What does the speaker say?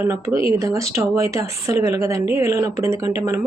అన్నప్పుడు ఈ విధంగా స్టవ్ అయితే అస్సలు వెలగదండి. వెలగనప్పుడు ఎందుకంటే మనము